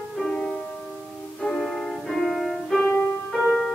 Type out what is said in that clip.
(no speech)